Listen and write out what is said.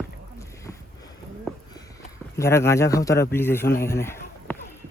যারা গাঁজা খাও তারা প্লিজ এসো না এখানে।